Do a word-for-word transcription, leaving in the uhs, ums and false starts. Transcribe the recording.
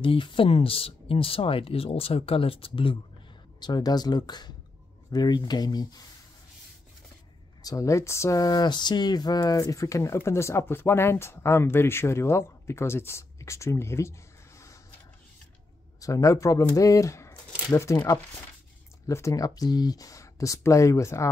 The fins inside is also colored blue, so it does look very gamey. So let's uh, see if, uh, if we can open this up with one hand. I'm very sure you will, because it's extremely heavy. So no problem there. Lifting up, lifting up the display without.